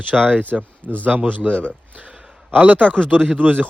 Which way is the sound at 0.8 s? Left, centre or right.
Right.